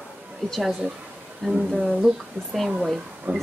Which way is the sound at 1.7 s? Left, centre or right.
Centre.